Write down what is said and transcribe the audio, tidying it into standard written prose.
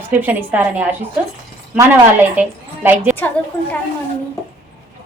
Subscription ఇస్తారని ఆశిస్తూ మన వాళ్ళైతే లైక్ చదువుకుంటాను మమ్మీ.